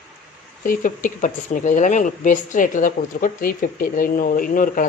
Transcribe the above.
350க்கு purchase பண்ணிக்கலாம். இதெல்லாமே உங்களுக்கு பெஸ்ட் ரேட்டில் தான் கொடுத்துருக்கோம். 350. இதில் இன்னொரு கலர்.